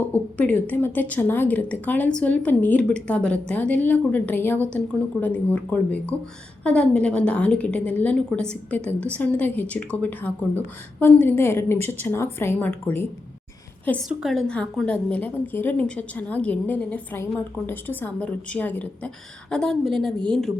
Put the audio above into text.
ಉಪ್ಪಿಡಿಯುತ್ತೆ ಮತ್ತು ಚೆನ್ನಾಗಿರುತ್ತೆ. ಕಾಳಲ್ಲಿ ಸ್ವಲ್ಪ ನೀರು ಬಿಡ್ತಾ ಬರುತ್ತೆ, ಅದೆಲ್ಲ ಕೂಡ ಡ್ರೈ ಆಗೋ ತನಕ ಕೂಡ ನೀವು ಹುರ್ಕೊಳ್ಬೇಕು. ಅದಾದಮೇಲೆ ಒಂದು ಆಲೂಗೆಡ್ಡೆನೆಲ್ಲನೂ ಕೂಡ ಸಿಪ್ಪೆ ತೆಗೆದು ಸಣ್ಣದಾಗಿ ಹೆಚ್ಚಿಟ್ಕೊಬಿಟ್ಟು ಹಾಕ್ಕೊಂಡು 1ರಿಂದ 2 ನಿಮಿಷ ಚೆನ್ನಾಗಿ ಫ್ರೈ ಮಾಡ್ಕೊಳ್ಳಿ. ಹೆಸರು ಕಾಳನ್ನು ಹಾಕ್ಕೊಂಡಾದ್ಮೇಲೆ ಒಂದು 2 ನಿಮಿಷ ಚೆನ್ನಾಗಿ ಎಣ್ಣೆಲೇ ಫ್ರೈ ಮಾಡಿಕೊಂಡಷ್ಟು ಸಾಂಬಾರು ರುಚಿಯಾಗಿರುತ್ತೆ. ಅದಾದಮೇಲೆ ನಾವು ಏನು.